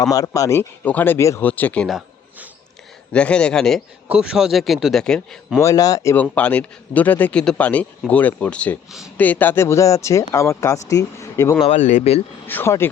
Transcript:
আমার পানি ওখানে বের হচ্ছে কিনা। দেখেন এখানে খুব সহজে কিন্তু দেখেন ময়লা এবং পানির দুটাতে কিন্তু পানি গড়ে পড়ছে। তাতে বোঝা যাচ্ছে আমার কাজটি এবং আমার লেভেল সঠিক।